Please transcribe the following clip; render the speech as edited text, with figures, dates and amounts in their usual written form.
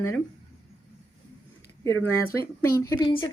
Yorumlara yazmayı unutmayın. Hepinizi çok